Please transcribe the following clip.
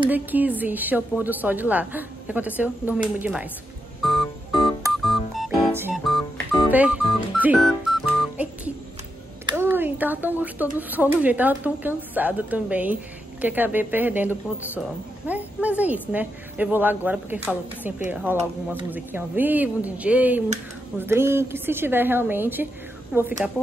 Que existe é o pôr do sol de lá. O que aconteceu? Dormimos demais. Perdi. Perdi. É que... Ui, tava tão gostoso o sono, gente. Tava tão cansado também que acabei perdendo o pôr do sol. Mas é isso, né? Eu vou lá agora porque falou que sempre rola algumas musiquinhas ao vivo, um DJ, uns drinks. Se tiver realmente, vou ficar por